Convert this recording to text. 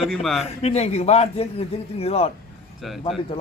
พี่มา พี่เน่งถึงบ้านเที่ยงคืนเที่ยงคืนตลอด ใช่ บ้านดึกตลอด